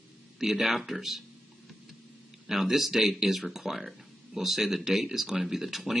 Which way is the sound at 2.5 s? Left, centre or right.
Centre.